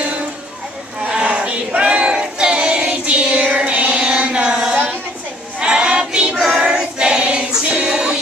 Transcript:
Happy birthday, dear Anna. Happy birthday to